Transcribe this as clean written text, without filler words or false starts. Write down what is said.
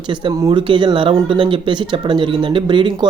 చేస్తే 3 కేజీల నర ఉంటుందని చెప్పేసి చెప్పడం జరిగిందండి. బ్రీడింగ్.